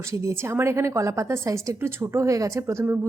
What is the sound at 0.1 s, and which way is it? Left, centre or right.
A woman's voice, right.